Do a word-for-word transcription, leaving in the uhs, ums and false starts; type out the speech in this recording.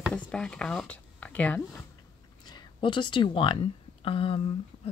This back out again. We'll just do one. Um,